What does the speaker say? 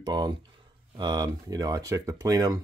On, you know, I check the plenum.